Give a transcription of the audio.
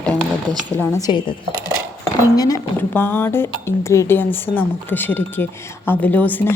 എന്നുള്ള ഉദ്ദേശത്തിലാണ് ചെയ്തത്. ഇങ്ങനെ ഒരുപാട് ഇൻഗ്രീഡിയൻസ് നമുക്ക് ശരിക്ക് അവലോസിനെ.